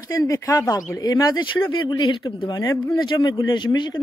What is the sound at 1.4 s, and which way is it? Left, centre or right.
Speech, left.